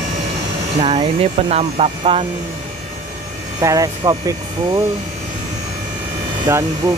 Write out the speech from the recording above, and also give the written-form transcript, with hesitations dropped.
Nah, ini penampakan teleskopik full dan boom.